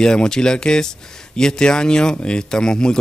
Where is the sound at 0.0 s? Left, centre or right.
Centre.